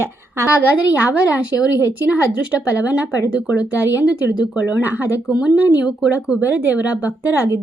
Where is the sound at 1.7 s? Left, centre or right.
Left.